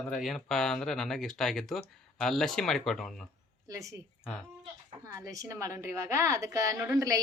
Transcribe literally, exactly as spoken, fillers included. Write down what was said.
ಅಂದ್ರೆ ಏನಪ್ಪ ಅಂದ್ರೆ ನನಗೆ ಇಷ್ಟ ಆಗಿದ್ದು ಆ, ಲಸ್ಸಿ ಮಾಡಿಕೊಡ್ರಿ ನೋಡೋಣ. ಲಸಿ. ಹಾಂ. ಹಾಂ, ಲಸಿನ ಮಾಡೋಣ್ರಿ ಇವಾಗ. ಅದಕ್ಕೆ ನೋಡೋಣ್ರಲ್ಲ.